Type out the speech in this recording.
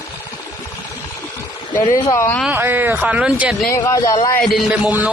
เดี๋ยวที่สองไอ้คันรุ่น7นี้ก็จะไล่ดินไปมุมโน้น